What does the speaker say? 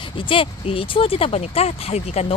이제 이 추워지다 보니까 다육이가